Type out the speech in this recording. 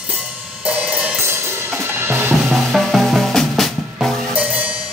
(no speech)